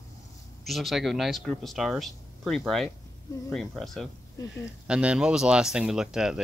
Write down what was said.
Just looks like a nice group of stars. Pretty bright. Pretty impressive. And then what was the last thing we looked at?